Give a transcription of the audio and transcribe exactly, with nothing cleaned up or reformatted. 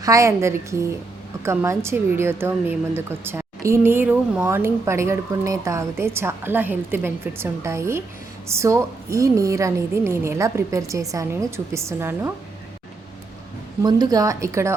Hi అందరికీ, ఒక మంచి వీడియోతో మీ ముందుకు వచ్చాను. ఈ నీరు మార్నింగ్ పడిగడుపునే తాగితే చాలా హెల్త్ బెనిఫిట్స్ ఉంటాయి. సో ఈ నీరు అనేది నేను ఎలా ప్రిపేర్ చేశానో చూపిస్తున్నాను. ముందుగా ఇక్కడ.